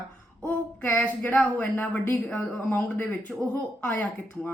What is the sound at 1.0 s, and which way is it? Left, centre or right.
A woman's voice, left.